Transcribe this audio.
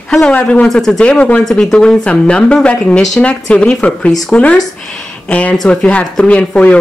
Hello everyone, so today we're going to be doing some number recognition activity for preschoolers. And so if you have 3- and 4-year-old